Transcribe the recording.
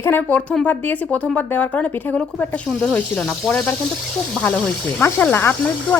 এখানে আমি প্রথমবার দিয়েছি, প্রথমবার দেওয়ার কারণে পিঠাগুলো খুব একটা সুন্দর হয়েছিল না, পরের বার কিন্তু খুব ভালো হয়েছে মাশাআল্লাহ। আপনাদের দোয়া।